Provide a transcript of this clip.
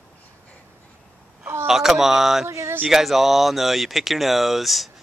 Oh, come on. Look at this You guys all know you pick your nose.